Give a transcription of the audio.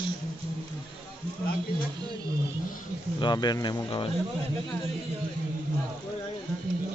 જો આ બેનને મુકાવે.